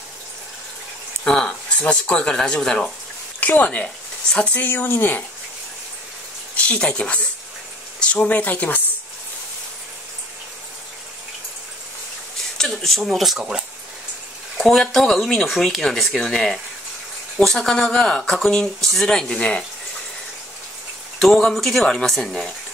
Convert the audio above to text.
うん、すばしっこいから大丈夫だろう。今日はね、撮影用にね、火焚いてます。照明焚いてます。ちょっと照明落とすか、これ。こうやった方が海の雰囲気なんですけどね、お魚が確認しづらいんでね、動画向きではありませんね。